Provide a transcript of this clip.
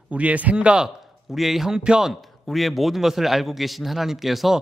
우리의 생각, 우리의 형편, 우리의 모든 것을 알고 계신 하나님께서